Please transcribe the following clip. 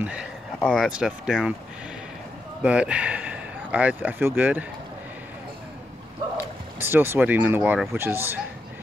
All that stuff down. But I feel good. Still sweating in the water, which is